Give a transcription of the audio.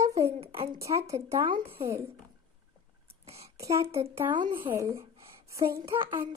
The wing and clattered downhill. Clattered downhill. Fainter and